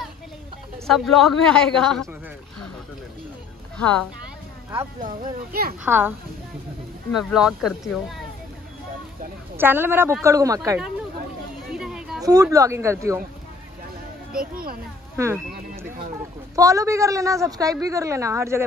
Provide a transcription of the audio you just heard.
सब ब्लॉग में आएगा। हाँ। आप ब्लॉगर हो क्या? हाँ, मैं ब्लॉग करती हूँ। चैनल मेरा भुक्कड़ घुमक्कड़, फूड ब्लॉगिंग करती हूँ। देखूंगा मैं। फॉलो भी कर लेना, सब्सक्राइब भी कर लेना, हर जगह।